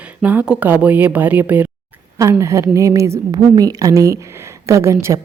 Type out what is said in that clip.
నాకు కాబోయే భార్య పేరు and her name is Bhoomi అని గగన్.